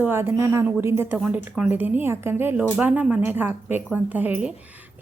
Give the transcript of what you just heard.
So ಅದನ್ನು ನಾನು ಊರಿಂದ ತೊಗೊಂಡಿಟ್ಕೊಂಡಿದ್ದೀನಿ, ಯಾಕಂದರೆ ಲೋಬಾನ ಮನೆಗೆ ಹಾಕಬೇಕು ಅಂತ ಹೇಳಿ.